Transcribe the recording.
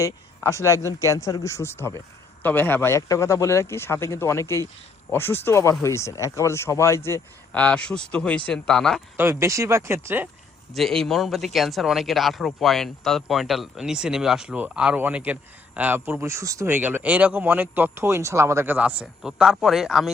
আসলে একজন ক্যান্সার রোগী সুস্থ হবে। তবে হ্যাঁ ভাই, একটা কথা বলে রাখি, সাথে কিন্তু অনেকেই অসুস্থ আবার হয়েছেন, একেবারে সবাই যে সুস্থ হয়েছেন তা না। তবে বেশিরভাগ ক্ষেত্রে যে এই মরণব্যাধি ক্যান্সার অনেকের 18 পয়েন্ট, তাদের পয়েন্টটা নিচে নেমে আসলো, আরও অনেকের পুরোপুরি সুস্থ হয়ে গেল। এইরকম অনেক তথ্য ইনশাল্লাহ আমাদের কাছে আছে। তো তারপরে আমি